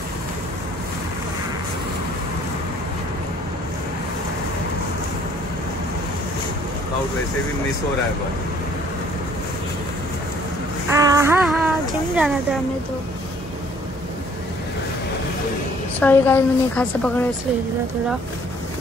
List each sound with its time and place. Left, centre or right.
10.9 s child singing: centre
16.0 s a woman's voice: centre